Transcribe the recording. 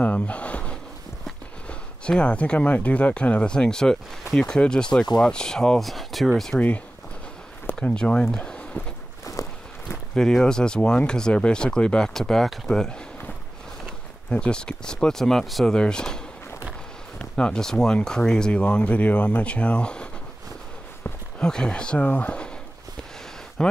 So yeah, I think I might do that kind of a thing. So you could just like watch all 2 or 3 conjoined videos as one, because they're basically back to back, but it just splits them up so there's not just one crazy long video on my channel. Okay, so I might